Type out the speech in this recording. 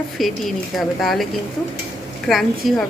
ফেটিয়ে নিতে হবে, তাহলে কিন্তু ক্রাঞ্চি হবে।